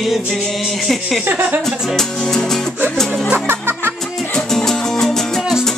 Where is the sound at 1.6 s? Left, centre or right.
Centre.